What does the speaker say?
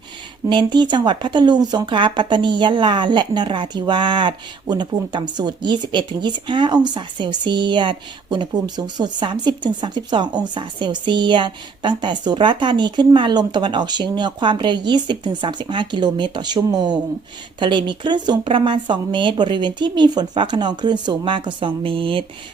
เน้นที่จังหวัดพัทลุง สงขลา ปัตตานี ยะลา และนราธิวาส อุณหภูมิต่ำสุด 21-25 องศาเซลเซียส อุณหภูมิสูงสุด 30-32 องศาเซลเซียส ตั้งแต่สุราษฎร์ธานีขึ้นมาลมตะวันออกเฉียงเหนือความเร็ว 20-35 กิโลเมตรต่อชั่วโมง ทะเลมีคลื่นสูงประมาณ 2 เมตร บริเวณที่มีฝนฟ้าคะนองคลื่นสูงมากกว่า 2 เมตร